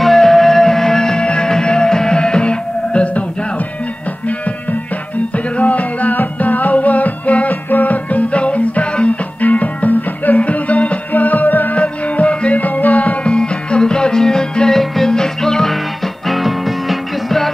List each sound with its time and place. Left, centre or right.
0.0 s music: centre; by 3.3 s left
5.3 s music: left
11.8 s music: left
13.3 s music: centre